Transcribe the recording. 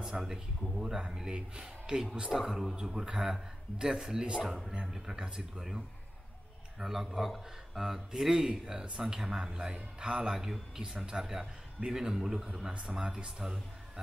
सालदेखिको हो र हामीले केही पुस्तकहरू जो गोर्खा डेथ लिस्टहरू पनि हामीले प्रकाशित गऱ्यौँ र लगभग धेरै सङ्ख्यामा हामीलाई थाहा लाग्यो कि संसारका विभिन्न मुलुकहरूमा समाधिस्थल।